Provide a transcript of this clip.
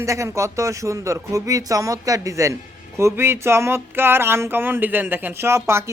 দেখেন কত সুন্দর, খুবই চমৎকার ডিজাইন, খুবই চমৎকার আনকমন ডিজাইন। দেখেন সব।